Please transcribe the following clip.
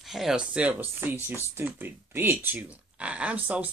Have several seats, you stupid bitch, you. I'm so